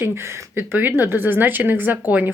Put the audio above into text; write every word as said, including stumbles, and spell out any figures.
Відповідно до зазначених законів.